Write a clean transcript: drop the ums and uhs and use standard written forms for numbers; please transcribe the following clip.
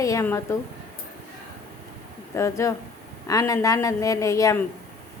એમ હતું. તો જો આનંદ આનંદ એને એમ.